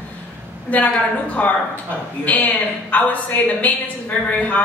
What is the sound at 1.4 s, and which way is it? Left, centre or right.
Speech, left.